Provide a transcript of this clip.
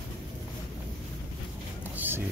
Let's see.